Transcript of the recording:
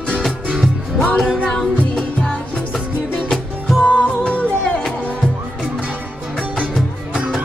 All around me, I hear spirit calling.